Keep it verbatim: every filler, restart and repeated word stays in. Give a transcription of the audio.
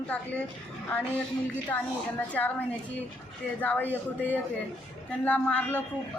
टाकले आणि एक मुलगी ताणी, त्यांना चार महिन्याची, ते जावई एकुलते एक आहे, त्यांना मारलं खूप.